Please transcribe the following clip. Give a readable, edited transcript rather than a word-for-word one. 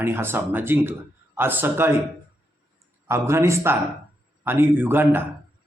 आणि हा सामना जिंकला. आज सकाळी अफगाणिस्तान आणि युगांडा.